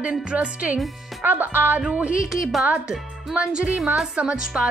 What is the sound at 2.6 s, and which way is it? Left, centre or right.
A woman's voice, right.